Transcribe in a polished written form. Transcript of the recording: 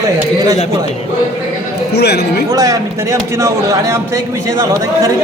कुळ आहे ना तुम्ही? कुळ आहे आम्ही, तरी आमची नाव आणि आमचा एक विषय झाला होता की खरेदी.